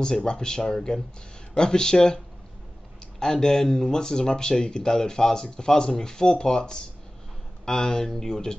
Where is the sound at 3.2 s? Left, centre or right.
Centre.